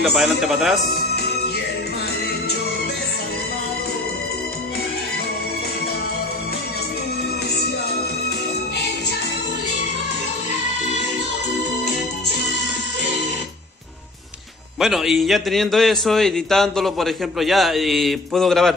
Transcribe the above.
Para adelante, para atrás. Bueno, y ya teniendo eso, editándolo, por ejemplo, ya puedo grabar.